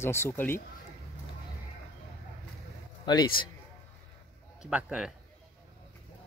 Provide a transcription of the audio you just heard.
Um suco ali. Olha isso. Que bacana.